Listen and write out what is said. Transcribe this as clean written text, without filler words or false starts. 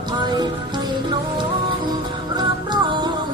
ภัยให้น้องรับรอง